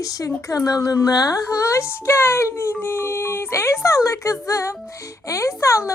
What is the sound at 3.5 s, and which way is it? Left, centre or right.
Speech, left.